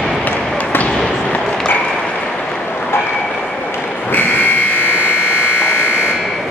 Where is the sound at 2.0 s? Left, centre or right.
Centre.